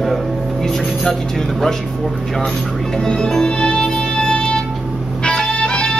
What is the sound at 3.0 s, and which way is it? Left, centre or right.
Music, centre.